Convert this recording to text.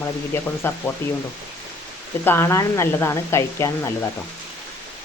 നമ്മളെ വീഡിയോ ഒക്കെ ഒന്ന് സപ്പോർട്ട് ചെയ്യുന്നുണ്ടോ. ഇത് കാണാനും നല്ലതാണ്, കഴിക്കാനും നല്ലതാട്ടോ.